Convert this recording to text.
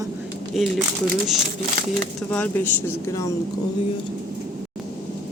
50 kuruş bir fiyatı var. 500 gramlık oluyor.